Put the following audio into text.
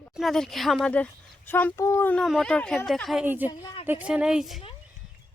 আপনাদেরকে আমাদের সম্পূর্ণ মটর ক্ষেত দেখায়। এই যে দেখছেন, এই।